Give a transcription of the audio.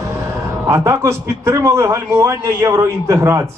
А також підтримали гальмування євроінтеграції.